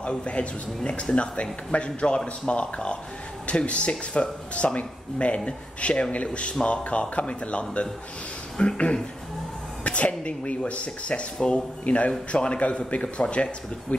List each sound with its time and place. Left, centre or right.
0.0 s a man's voice: left
11.8 s a man's voice: left